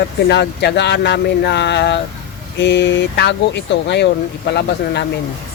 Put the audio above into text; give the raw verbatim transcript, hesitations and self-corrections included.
Pinagtiyagaan namin na itago ito, ngayon ipalabas na namin.